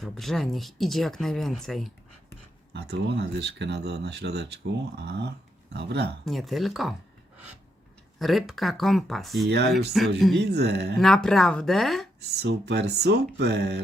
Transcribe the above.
Dobrze, niech idzie jak najwięcej. A tu na dyszkę na środeczku. A, dobra. Nie tylko. Rybka kompas. I ja już coś widzę. Naprawdę? Super, super.